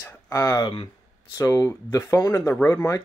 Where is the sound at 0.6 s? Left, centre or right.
Left.